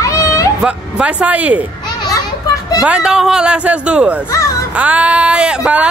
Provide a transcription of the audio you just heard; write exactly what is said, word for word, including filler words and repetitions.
Vai, vai sair? Vai dar um rolê essas duas. Ai, vai lá.